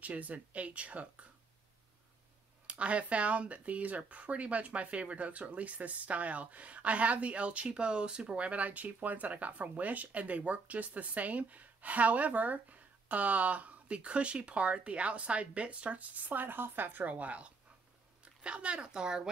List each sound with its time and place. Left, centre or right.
0.0 s speech: right
2.6 s speech: right
17.0 s speech: right